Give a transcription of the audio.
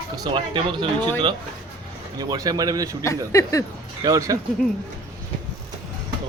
कसं वाटते बघ, कसं विचित्र. आणि वर्षा मॅडम शूटिंग करते. काय वर्षा?